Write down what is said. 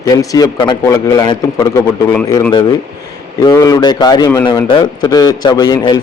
LCF கணக்கு வழக்குகள் அனைத்தும் கொடுக்கப்பட்டு இருந்தது. இவர்களுடைய காரியம் என்னவென்றால் திருச்சபையின்